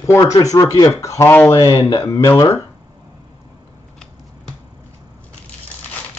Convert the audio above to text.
Portraits rookie of Colin Miller.